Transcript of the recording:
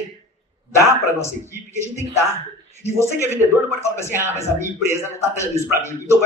Dá para nossa equipe que a gente tem que dar. E você que é vendedor não pode falar assim, ah, mas a minha empresa não está dando isso para mim, então vai.